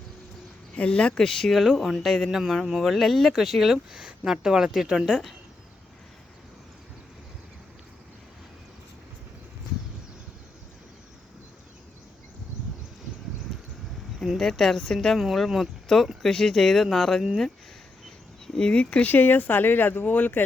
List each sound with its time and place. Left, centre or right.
0.8 s speech: centre
1.2 s speech: centre
1.6 s speech: centre
3.9 s a woman's voice: centre
14.3 s speech: centre
18.5 s speech: centre
19.1 s speech: left